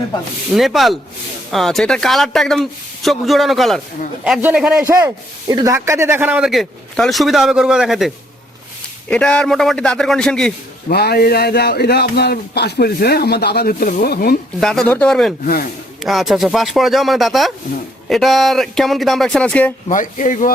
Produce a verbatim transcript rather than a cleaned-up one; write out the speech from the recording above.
নেপাল। আচ্ছা, এটা কালারটা একদম চোখ জোড়ানো কালার। একজন এখানে এসে একটু ধাক্কা দিয়ে দেখান আমাদেরকে, তাহলে সুবিধা হবে গরুগুলো দেখাতে। এটার মোটামুটি দাঁতের কন্ডিশন কি? ভাই, এটা এটা এটা আপনার পাস করেছে, আমার দাদা ধরতে পারবো এখন। দাঁতা ধরতে পারবেন? হ্যাঁ। আচ্ছা আচ্ছা, পাশ পড়া যাওয়া মানে দাঁতা। এটার কেমন কি দাম রাখছেন আজকে? ভাই, এই।